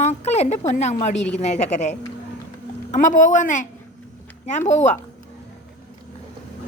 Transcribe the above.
മക്കൾ എന്റെ പൊന്നമ്മ അവിടെ ഇരിക്കുന്നേ ചക്കരെ. അമ്മ പോവുകന്നേ, ഞാൻ പോവുക.